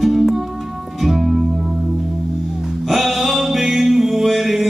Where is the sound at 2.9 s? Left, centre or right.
Centre.